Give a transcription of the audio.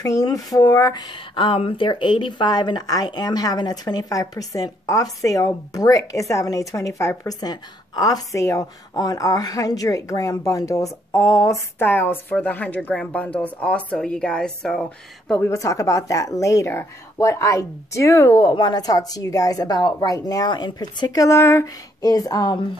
Cream for. They're $85, and I am having a 25% off sale. Brick is having a 25% off sale on our 100-gram bundles, all styles for the 100-gram bundles also, you guys. So, but we will talk about that later. What I do want to talk to you guys about right now in particular is